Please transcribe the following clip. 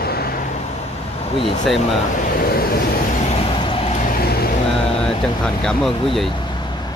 Quý vị xem, chân thành cảm ơn quý vị.